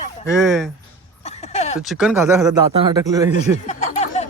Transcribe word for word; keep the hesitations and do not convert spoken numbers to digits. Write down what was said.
हे तो चिकन खाता खाता दाताना अटकलेलं आहे.